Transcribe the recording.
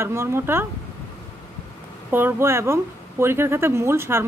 সারমর্মটা পড়ব এবং পরীক্ষার খাতে মূল।